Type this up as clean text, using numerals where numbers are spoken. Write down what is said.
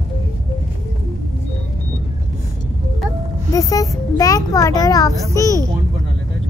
This is backwater of sea.